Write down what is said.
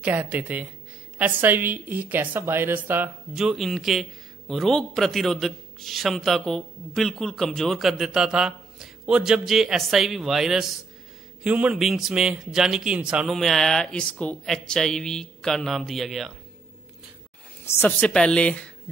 कहते थे। SIV एक ऐसा वायरस था जो इनके रोग प्रतिरोधक क्षमता को बिल्कुल कमजोर कर देता था और जब ये SIV virus human beings में यानी कि इंसानों में आया, इसको HIV का नाम दिया गया। सबसे पहले।